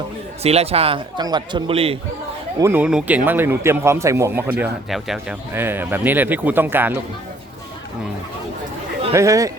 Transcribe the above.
ศรีราชาจังหวัดชลบุรี อู้หนูหนูเก่งมากเลยหนูเตรียมพร้อมใส่หมวกมาคนเดียวฮะแจ๋วแจ๋วแจ๋วเออแบบนี้เลยที่ครูต้องการลูก เฮ้ยเฮ้ย